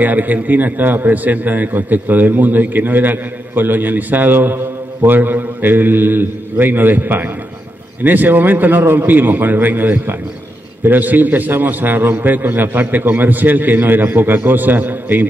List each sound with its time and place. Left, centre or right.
0.0 s a man's voice: right